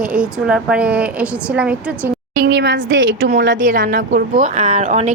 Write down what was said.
এই চুলার পাড়ে এসেছিলাম একটু চিংড়ি মাছ দিয়ে একটু মোলা দিয়ে রান্না করব। আর অনেক।